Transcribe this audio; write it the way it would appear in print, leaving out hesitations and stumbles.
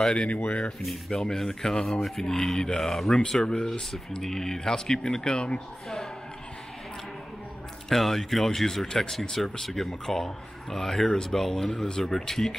Anywhere, if you need bellman to come, if you need room service, if you need housekeeping to come. You can always use their texting service or give them a call. Here is Bella Luna. This is their boutique.